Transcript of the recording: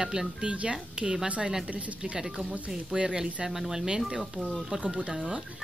La plantilla, que más adelante les explicaré cómo se puede realizar manualmente o por computador.